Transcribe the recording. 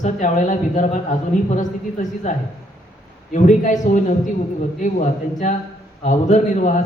त्यावेळेला विदर्भात अजूनही परिस्थिती तशीच आहे. एवढी काय सोय नव्हती. ते त्यांच्या उदरनिर्वाहा.